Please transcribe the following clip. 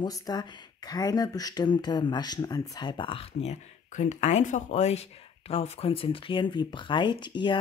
Muster keine bestimmte Maschenanzahl beachten. Ihr könnt einfach euch darauf konzentrieren, wie breit ihr